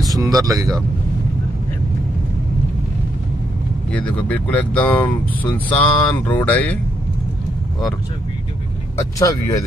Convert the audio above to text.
सुंदर लगेगा। ये देखो बिल्कुल एकदम सुनसान रोड है ये, और अच्छा व्यू है।